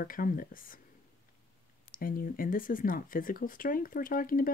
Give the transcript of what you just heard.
Overcome this. And this is not physical strength we're talking about.